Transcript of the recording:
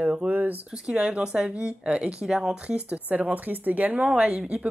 heureuse. Tout ce qui lui arrive dans sa vie et qui la rend triste, ça le rend triste également. Ouais, il peut